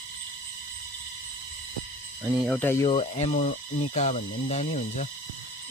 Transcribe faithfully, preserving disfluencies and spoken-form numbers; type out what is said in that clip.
अनि एउटा यो एमोनिका भन्ने पनि दामी हुन्छ।